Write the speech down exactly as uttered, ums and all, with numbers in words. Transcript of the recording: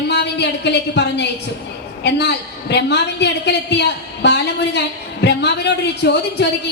ബ്രഹ്മാവിന്റെ അടുക്കലേക്ക് പറഞ്ഞയച്ചു. എന്നാൽ ബ്രഹ്മാവിന്റെ അടുക്കലെത്തിയ ബാലമുരുകൻ ബ്രഹ്മാവിനോടൊരു ചോദ്യം ചോദിക്കുക.